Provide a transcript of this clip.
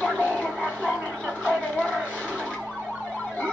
Like all of my problems have gone away.